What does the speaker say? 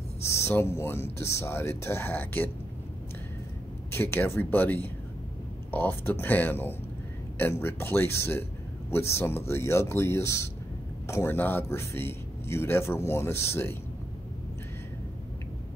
Someone decided to hack it, kick everybody off the panel, and replace it with some of the ugliest pornography you'd ever want to see.